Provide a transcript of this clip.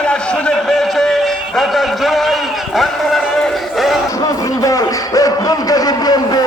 সুযোগ পেয়েছে গত জুলাই আন্দোলনে এই দল, এই ফুলগাজী বিএনপি।